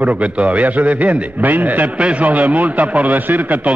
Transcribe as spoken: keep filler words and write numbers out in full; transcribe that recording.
Pero que todavía se defiende. Veinte pesos de multa por decir que todavía.